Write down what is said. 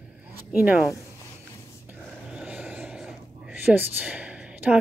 You know, just talk.